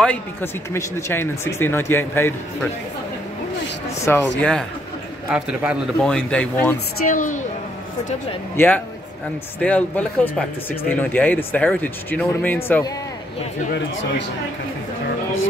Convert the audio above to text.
Why? Because he commissioned the chain in 1698 and paid for it. So yeah, after the Battle of the Boyne, day one. And it's still for Dublin. Yeah, and still, well, it goes back to 1698. It's the heritage. Do you know what I mean? So. Yeah. If you read inside Kathleen Clark was